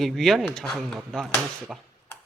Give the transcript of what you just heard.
이게 위아래 자석인가 보다. MS가.